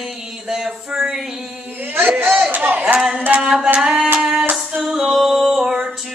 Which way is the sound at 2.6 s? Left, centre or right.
Right.